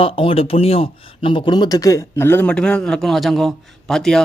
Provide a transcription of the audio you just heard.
அவங்களோட புண்ணியம் நம்ம குடும்பத்துக்கு நல்லது மட்டுமே நடக்கணும் ராஜாங்கம். பாத்தியா?